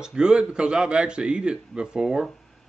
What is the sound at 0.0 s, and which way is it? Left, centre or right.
A man's voice, right.